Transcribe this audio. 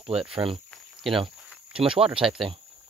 Split from, you know, too much water type thing.